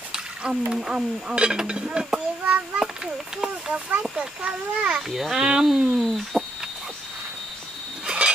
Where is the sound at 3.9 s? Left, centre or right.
Right.